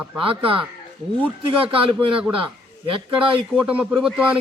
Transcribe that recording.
పాక పూర్తిగా కాలిపోయినా కూడా ఎక్కడా ఈ కూటమి ప్రభుత్వానికి.